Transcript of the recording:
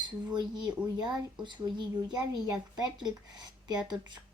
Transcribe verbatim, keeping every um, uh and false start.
Своїй уяві, у своїй уяві, як Петрик.